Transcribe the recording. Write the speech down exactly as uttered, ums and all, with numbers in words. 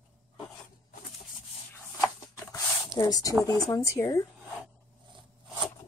There's two of these ones here.